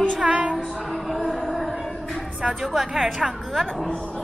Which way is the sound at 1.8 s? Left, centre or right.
Centre.